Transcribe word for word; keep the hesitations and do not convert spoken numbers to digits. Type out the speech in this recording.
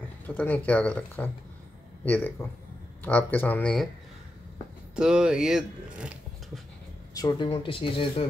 पता नहीं क्या कर रखा है। ये देखो आपके सामने ही है। तो ये छोटी मोटी चीज़ें तो।